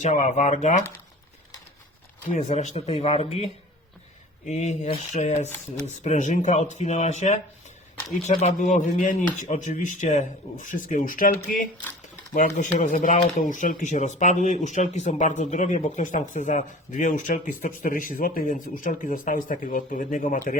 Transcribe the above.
Wyleciała warga. Tu jest reszta tej wargi. I jeszcze jest sprężynka, odwinęła się. I trzeba było wymienić oczywiście wszystkie uszczelki, bo jak go się rozebrało, to uszczelki się rozpadły. Uszczelki są bardzo drogie, bo ktoś tam chce za dwie uszczelki 140 zł, więc uszczelki zostały z takiego odpowiedniego materiału.